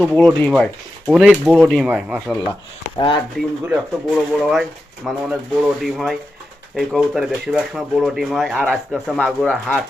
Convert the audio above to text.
বড় ডিম হয়, অনেক বড় ডিম হয় মাশাআল্লাহ। আর ডিমগুলো এত বড় বড় হয়, মানে অনেক বড় ডিম হয়। এই কবুতরে বেশিরভাগ সময় বড় ডিম হয়। আর আজকে আছে মাগুরা হাট।